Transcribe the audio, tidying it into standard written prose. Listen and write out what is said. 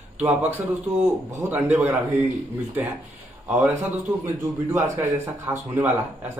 तो आप अक्सर दोस्तों बहुत अंडे वगैरह भी मिलते हैं। और ऐसा दोस्तों जो वीडियो आज का जैसा खास होने वाला है, ऐसा।